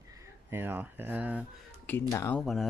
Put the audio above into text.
Thì nó sẽ kín đáo và nó.